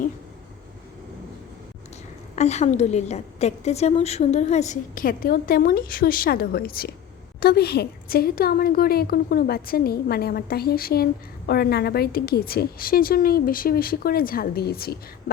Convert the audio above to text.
আলহামদুলিল্লাহ, দেখতে যেমন সুন্দর হয়েছে, খেতেও তেমনই সুস্বাদু হয়েছে। তবে হ্যাঁ, যেহেতু আমার ঘরে এখন কোনো বাচ্চা নেই, মানে আমার তাহিয়া সেন ওরা নানা বাড়িতে গিয়েছে, সেজন্যই বেশি বেশি করে ঝাল দিয়েছি।